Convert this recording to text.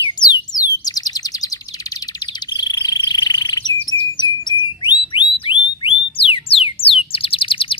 (no speech)